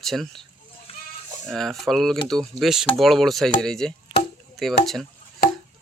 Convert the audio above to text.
ফলগুলো কিন্তু বেশ বড় বড় সাইজের, এই যে দেখতেই পাচ্ছেন।